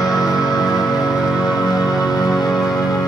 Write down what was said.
(no speech)